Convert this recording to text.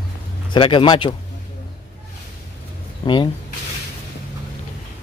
¿Será que es macho? Miren.